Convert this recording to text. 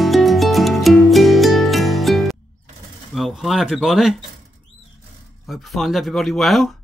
Well, hi everybody. Hope I find everybody well.